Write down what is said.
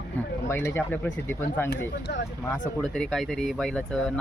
पण बैलाची आपल्या प्रसिद्धी पण चांगली आहे. मग असं कुठंतरी काहीतरी बैलाचं.